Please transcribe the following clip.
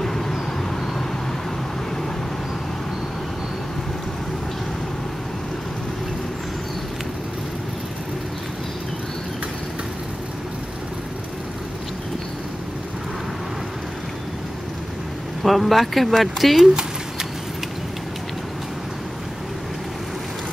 Juan Vázquez Martín.